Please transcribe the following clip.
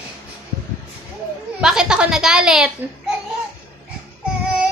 Bakit ako nagalit?